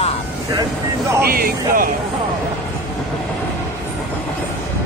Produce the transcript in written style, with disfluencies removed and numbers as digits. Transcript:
He ain't.